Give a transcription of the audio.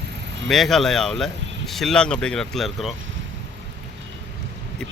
மேகாலயாவில் ஷில்லாங் அப்படிங்கிற இடத்துல இருக்கிறோம்.